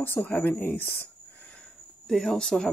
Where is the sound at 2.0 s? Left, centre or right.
Centre.